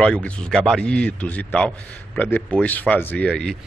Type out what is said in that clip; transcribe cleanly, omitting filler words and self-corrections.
os gabaritos e tal, para depois fazer aí.